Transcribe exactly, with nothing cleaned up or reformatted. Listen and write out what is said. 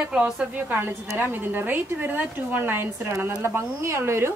Close view കാണിച്ചു തരാം. ഇതിന്റെ റേറ്റ് വരുന്നത് to one nine zero ആണ്. നല്ല ഭംഗിയുള്ളൊരു.